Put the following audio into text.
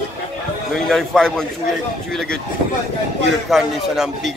No, inna di 500, you get air condition and big.